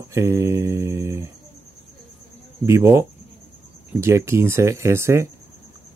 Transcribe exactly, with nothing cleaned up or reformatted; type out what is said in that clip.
Eh, Vivo Y quince S.